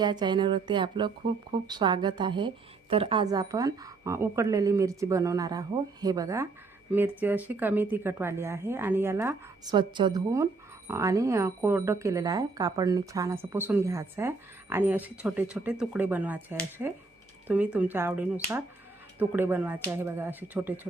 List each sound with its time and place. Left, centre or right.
0.0 s speech: centre